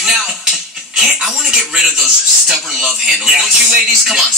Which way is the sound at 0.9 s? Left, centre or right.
Centre.